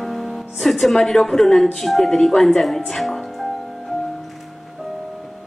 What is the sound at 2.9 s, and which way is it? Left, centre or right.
Music, centre.